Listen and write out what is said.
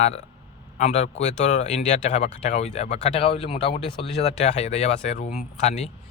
আর আমরা কুয়েতর ইন্ডিয়ার টাকা বাক্কা টাকা হয়ে যায়, বাক্কা টাকা হইলে মোটামুটি 40,000 টাকা খাইয়ে দেয় বাসে রুম খানি।